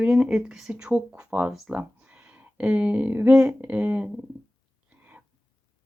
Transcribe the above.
Etkisi çok fazla. Ve